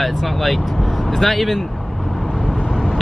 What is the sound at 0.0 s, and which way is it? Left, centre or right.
Speech, centre.